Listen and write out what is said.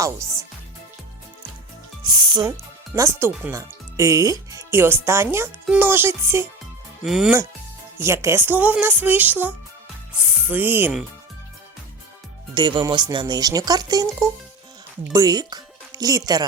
С. Наступна И. І остання ножиці. Н. Яке слово в нас вийшло? Син. Дивимось на нижню картинку. Бик, літера.